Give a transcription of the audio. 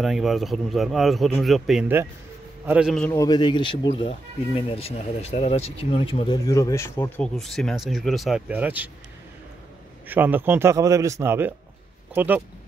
Herhangi bir arıza kodumuz var mı? Arıza kodumuz yok beyinde. Aracımızın OBD girişi burada. Bilmeyenler için arkadaşlar. Araç 2012 model Euro 5 Ford Focus Siemens enjektöre sahip bir araç. Şu anda kontağı kapatabilirsin abi. Koda.